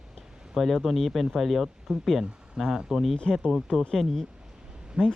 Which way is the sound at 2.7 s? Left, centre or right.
Centre.